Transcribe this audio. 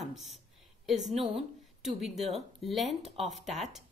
Is known to be the length of that